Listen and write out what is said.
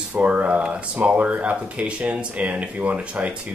For smaller applications, and if you want to try to